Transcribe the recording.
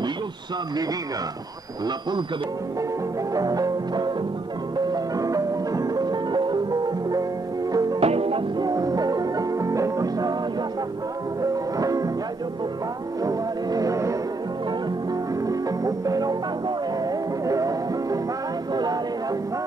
Diosa Divina, la polca de.